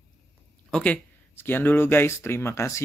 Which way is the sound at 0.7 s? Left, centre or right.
Centre.